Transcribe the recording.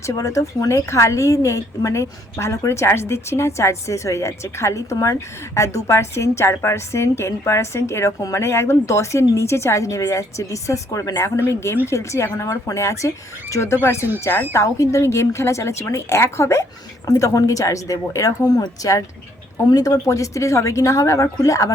বলো তো, ফোনে খালি নেই, মানে ভালো করে চার্জ দিচ্ছি না, চার্জ শেষ হয়ে যাচ্ছে। খালি তোমার 2%, 4%, 10% এরকম, মানে একদম 10-এর নিচে চার্জ নেমে যাচ্ছে, বিশ্বাস করবে না। এখন আমি গেম খেলছি, এখন আমার ফোনে আছে 14% চার্জ, তাও কিন্তু আমি গেম খেলা চালাচ্ছি, মানে এক হবে আমি তখন গিয়ে চার্জ দেবো, এরকম হচ্ছে। আর অমনি তোমার 25-30 হবে কি না হবে, আবার খুলে আবার।